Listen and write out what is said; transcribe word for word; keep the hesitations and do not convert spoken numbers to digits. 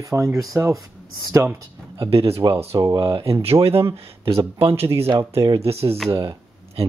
Find yourself stumped a bit as well. So uh, enjoy them. There's a bunch of these out there. This is uh,